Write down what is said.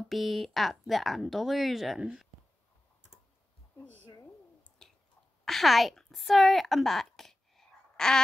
Be at the Andalusian. Hi, so I'm back.